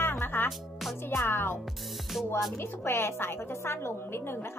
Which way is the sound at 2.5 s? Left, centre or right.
Left.